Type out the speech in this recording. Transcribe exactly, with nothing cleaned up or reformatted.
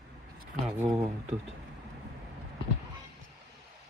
А, во, тут.